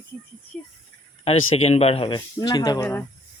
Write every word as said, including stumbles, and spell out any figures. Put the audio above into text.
আরে সেকেন্ড বার হবে, চিন্তা করো না।